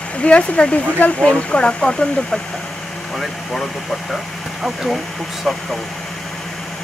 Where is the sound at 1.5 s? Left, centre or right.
Centre.